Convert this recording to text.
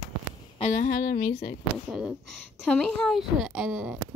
I don't have the music voice edit. Tell me how I should edit it.